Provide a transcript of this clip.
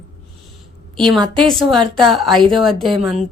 ఈ మత్తయి సువార్త 5వ అధ్యాయం.